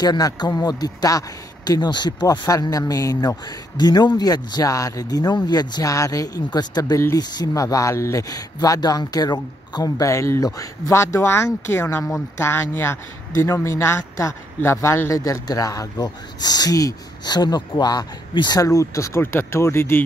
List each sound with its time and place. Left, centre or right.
0.0 s speech: left
1.7 s speech: left
4.2 s speech: left
5.9 s speech: left
7.2 s speech: left
7.5 s speech: left
10.0 s speech: left